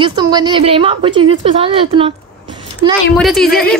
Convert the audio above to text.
तुमको नहीं इब्राहिम, आपको चीज़ पसंद है इतना? नहीं, मुझे चीज़ें नहीं।